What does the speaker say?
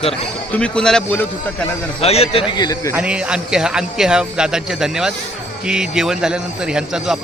करतो. तुम्ही कुणाला बोलत होता त्याला जरा हा, येते ती गेलेत घरी. आणि आणखी ह्या दादांचे धन्यवाद की जेवण झाल्यानंतर ह्यांचा जो.